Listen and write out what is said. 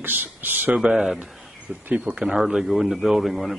So bad that people can hardly go in the building when it